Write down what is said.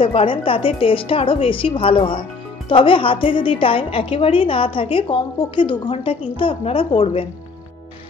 পারেন, তাতে টেস্টটা আরও বেশি ভালো হয়। তবে হাতে যদি টাইম একেবারেই না থাকে, কমপক্ষে 2 ঘন্টা কিন্তু আপনারা করবেন।